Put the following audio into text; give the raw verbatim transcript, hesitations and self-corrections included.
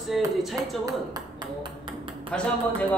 이제 차이점은 어, 다시 한번 제가.